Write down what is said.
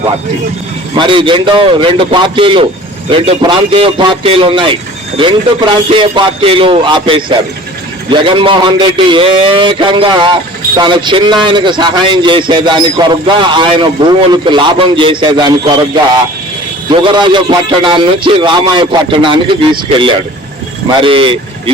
Party. మరి రెండు పార్టీలు, రెండు ప్రాంతీయ పార్టీలు ఉన్నాయి. రెండు ప్రాంతీయ పార్టీలు ఆపేశారు. జగన్మోహన్ రెడ్డి ఏకంగా తన చిన్న ఆయనకు సహాయం చేసేదాని కొరగ్గా, ఆయన భూములకు లాభం చేసేదాని కొరగ్గా దుగరాజ పట్టణాన్ని నుంచి రామాయ పట్టణానికి తీసుకెళ్లాడు. మరి.